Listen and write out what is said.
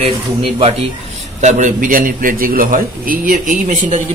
Plate, ঘুগনির বাটি, তারপরে বিরিয়ানির প্লেট যেগুলো হয়, এই মেশিনটা যদি।